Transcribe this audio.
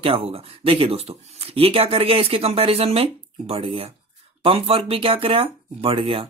क्या होगा। देखिए दोस्तों, ये क्या कर गया, इसके कंपैरिजन में बढ़ गया। पंप वर्क भी क्या करा, बढ़ गया।